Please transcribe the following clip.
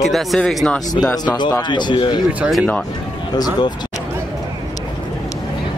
That Civic's not, that's not stock though. GTA. Cannot. That was a Golf.